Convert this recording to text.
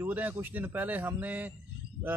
मौजूद हैं। कुछ दिन पहले हमने।